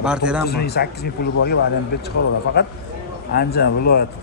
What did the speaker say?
Barter ham bor. 9000, 8000 puli borga variant berib chiqaraveradi. Faqat Andijon viloyati.